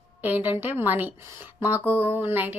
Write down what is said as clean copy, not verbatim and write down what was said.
ఏంటంటే మనీ. మాకు 90.